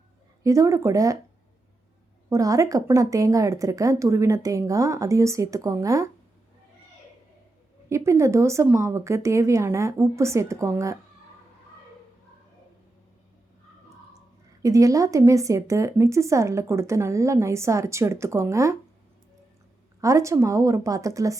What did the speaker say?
இதோடு கூட ஒரு அரை கப்பு நான் தேங்காய் எடுத்திருக்கேன், துருவின தேங்காய், அதையும் சேர்த்துக்கோங்க. இப்போ இந்த தோசை மாவுக்கு தேவையான உப்பு சேர்த்துக்கோங்க. இது எல்லாத்தையுமே சேர்த்து மிக்சி சாரில் கொடுத்து நல்லா நைஸாக அரைச்சி எடுத்துக்கோங்க. அரைச்ச மாவு ஒரு பாத்திரத்தில்.